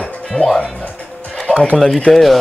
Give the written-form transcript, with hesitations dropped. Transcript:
Quand on invitait